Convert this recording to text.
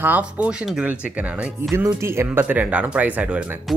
Half portion grill chicken ആണ്. 282 price ആയിട്ട് വരുന്നത്.